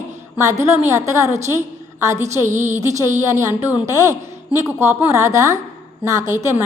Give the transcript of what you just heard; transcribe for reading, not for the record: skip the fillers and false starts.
మధ్యలో మీ అత్తగారు వచ్చి అది చెయ్యి ఇది చెయ్యి అని అంటూ ఉంటే నీకు కోపం రాదా? నాకైతే.